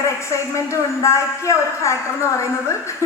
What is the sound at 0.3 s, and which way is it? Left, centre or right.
A woman's voice, left.